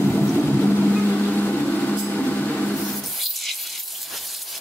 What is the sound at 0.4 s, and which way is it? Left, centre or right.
Vehicle, left.